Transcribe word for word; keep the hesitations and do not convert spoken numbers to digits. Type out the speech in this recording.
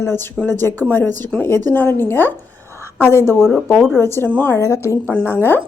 வச்சுருக்கணும், இல்லை ஜெக்கு மாதிரி வச்சுருக்கணும், எதுனாலும் நீங்கள் அதை இந்த ஒரு பவுட்ரு வச்சு நம்ம அழகாக க்ளீன் பண்ணாங்க.